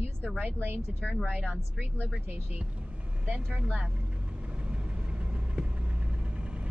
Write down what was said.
Use the right lane to turn right on Street Libertatii. Then turn left.